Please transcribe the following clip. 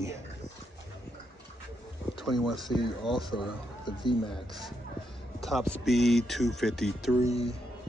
21C also the VMAX. Top speed 253.